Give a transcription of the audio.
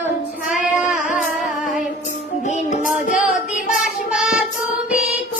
ছায়ায়। ভিন্ন যদি বাসবা তুমি।